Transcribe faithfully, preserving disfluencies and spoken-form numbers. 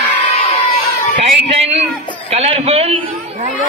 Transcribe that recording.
Kites and colorful.